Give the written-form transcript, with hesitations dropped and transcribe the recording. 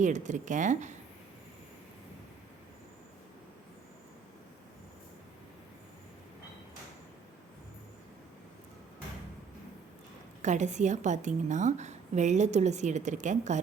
எடுத்திருக்கேன். கடைசியாக பார்த்தீங்கன்னா வெள்ளை துளசி எடுத்திருக்கேன்.